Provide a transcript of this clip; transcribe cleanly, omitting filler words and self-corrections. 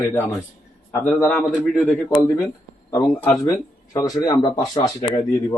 রেটে আনা হয়েছে। আপনারা যারা আমাদের ভিডিও দেখে কল দিবেন এবং আসবেন সরাসরি, আমরা 580 টাকায় দিয়ে দিব।